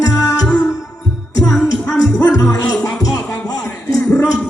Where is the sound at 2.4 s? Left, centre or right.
Left.